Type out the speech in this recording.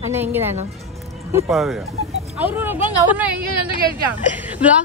ಅಣ್ಣ ಹೆಂಗಿದೆ ಅಣ್ಣ? ಅವ್ರ ಬಂದು ಅವ್ರನ್ನ ಹೆಂಗಿದೆ ಅಂತ ಕೇಳ್ತೀಯ.